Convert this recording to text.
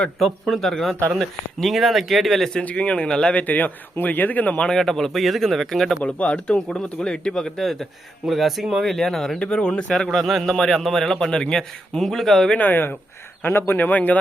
டொப்புன்னு திறக்கலாம் திறந்து நீங்கள் தான் அந்த கேடி வேலையை செஞ்சுக்குவீங்க, எனக்கு நல்லாவே தெரியும். உங்களுக்கு எதுக்கு இந்த மானங்கட்ட பொழப்பு, எதுக்கு இந்த வெக்கங்கட்ட பொழப்பு? அடுத்தவங்க குடும்பத்துக்குள்ளே எட்டி பார்க்கறது உங்களுக்கு அசிங்கமாகவே இல்லையா? நாங்கள் ரெண்டு பேரும் ஒன்று சேரக்கூடாதுன்னா இந்த மாதிரி அந்த மாதிரி எல்லாம் பண்ணுறீங்க. உங்களுக்காகவே நான் அன்னபூர்ணியமாக இங்கே தான்.